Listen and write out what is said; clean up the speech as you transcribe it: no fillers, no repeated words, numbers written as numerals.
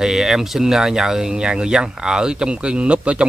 Thì em xin nhờ nhà người dân ở trong cái núp ở trong.